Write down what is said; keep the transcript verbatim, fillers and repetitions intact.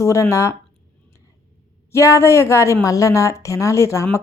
సూరన, యాదయ్య గారి మల్లన, తెనాలి రామ.